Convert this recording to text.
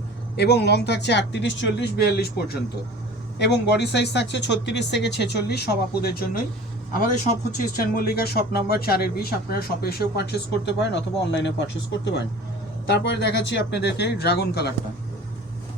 এবং লং থাকছে 38, 40, 42 পর্যন্ত এবং বডি সাইজ থাকছে 36 থেকে 46 সব আপুদের জন্যই। আমাদের শপ হচ্ছে eastern Mallika, shop number 4-20। আপনারা শপে এসেও পারচেস করতে পারেন অথবা অনলাইনে পারচেস করতে পারেন। তারপরে দেখাচ্ছি আপনাদেরকে ড্রাগন কালারটা।